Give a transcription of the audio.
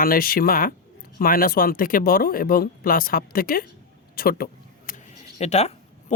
মানের সীমা -1 থেকে বড় এবং প্লাস হাফ থেকে ছোট। এটা।